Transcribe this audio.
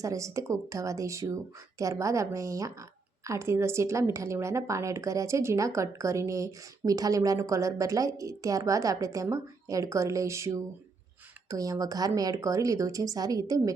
સરસ રીતે કૂક થવા દઈશું. ત્યારબાદ આપણે અહીંયા 8થી 10 જેટલા મીઠા લીમડાના પાન એડ કર્યા છે, ઝીણા કટ કરીને. મીઠા લીમડાનો કલર બદલાય ત્યારબાદ આપણે તેમાં એડ કરી લઈશું. તો અહીંયા વઘાર મેં એડ કરી લીધો છે, સારી રીતે.